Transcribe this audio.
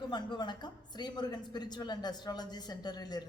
அன்பு வணக்கம். Srimurugan spiritual and astrology சென்டரில்.